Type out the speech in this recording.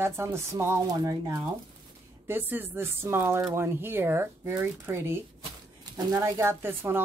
That's on the small one right now. This is the smaller one here, very pretty. And then I got this one.